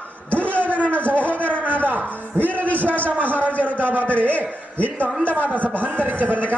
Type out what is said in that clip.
ದುರ್ಯೋಧನನ ಸಹೋದರನಾದ ವೀರ ವಿಶ್ವಾಸ ಮಹಾರಾಜರು ತಾವಾದರೆ ಇಂದು ಅಂದವಾದ ಸಭಾಂತರಕ್ಕೆ ಬಂದ.